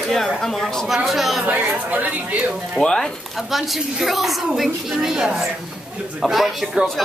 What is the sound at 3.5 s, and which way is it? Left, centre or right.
A woman's voice, centre.